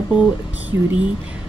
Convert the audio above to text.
Cutie.